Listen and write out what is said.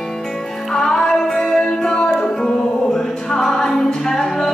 I will not hold time.